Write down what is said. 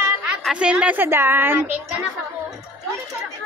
Asin na sa daan. Atin ka na po.